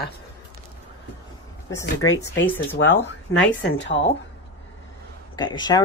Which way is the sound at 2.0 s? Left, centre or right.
Left.